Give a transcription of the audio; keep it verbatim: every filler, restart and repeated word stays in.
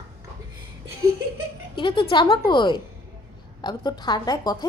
কিরে, তো জামা কই? আমি তো ঠান্ডায় কথা।